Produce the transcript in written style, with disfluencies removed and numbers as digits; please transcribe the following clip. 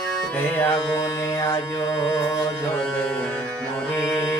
সে আগুনে আজও জ্বলে মরি।